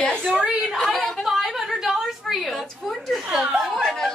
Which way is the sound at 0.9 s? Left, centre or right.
Centre.